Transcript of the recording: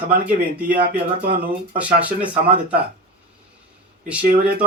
بنھ کے بینتی آ وی اگر تہانوں پرشاسن نے سماں دتا وی 6 وجے۔